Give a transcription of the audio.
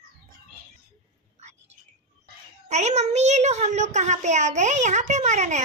अरे मम्मी ये लो, हम लोग कहाँ पे आ गए? यहाँ पे हमारा नया।